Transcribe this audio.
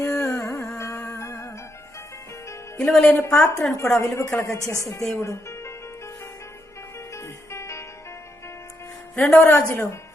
విలువలేని పాత్రను కూడా విలువ కలగ చేసే దేవుడు. రెండవ రాజులు.